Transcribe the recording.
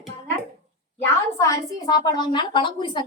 பாருங்க, யாரு அரிசி சாப்பாடு வாங்கினாலும் பழம்புரி.